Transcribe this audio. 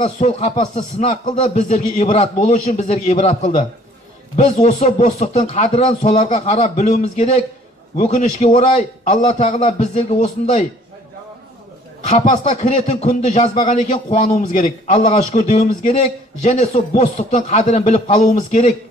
Сол қапасты сынақ қылды, біздерге ибрат болу үшін біздерге ибрат қылды. Біз осы бостықтың қадірін соларға қарап білуіміз керек. Өкінішке орай, Алла Тағала біздерге осындай қапасқа кіретін күнді жазбаған екен, қуануымыз керек. Аллаға шүкір деуіміз керек және сол бостықтың қадірін біліп қалуымыз керек.